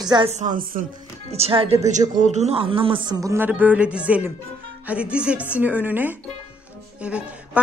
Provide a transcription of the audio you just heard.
Güzel sansın. İçeride böcek olduğunu anlamasın. Bunları böyle dizelim. Hadi diz hepsini önüne. Evet. Bak.